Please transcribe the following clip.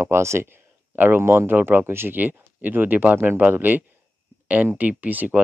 Koa ase. Aro Mondal pra koise ki etu department pra tu hoile NTPC koa.